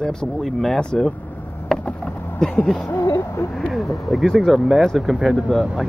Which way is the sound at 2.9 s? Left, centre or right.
Left.